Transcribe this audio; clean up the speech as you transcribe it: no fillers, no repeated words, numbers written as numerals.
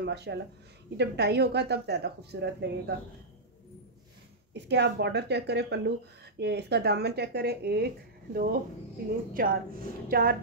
माशाल्लाह। ये जब टाई होगा तब ज़्यादा खूबसूरत लगेगा। इसके आप बॉर्डर चेक करें, पल्लू, ये इसका दामन चेक करें, 1 2 3 4 4।